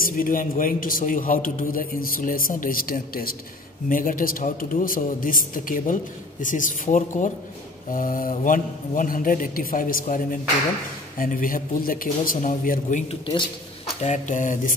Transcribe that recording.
This video I am going to show you how to do the insulation resistance test, Megger test, how to do. So this the cable, this is 4 core, 185 square mm cable, and we have pulled the cable. So now we are going to test that this.